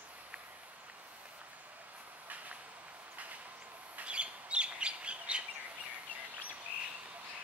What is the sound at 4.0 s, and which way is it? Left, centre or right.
Bird, right.